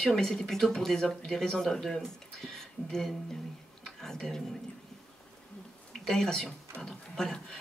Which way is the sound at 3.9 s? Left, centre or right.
Centre.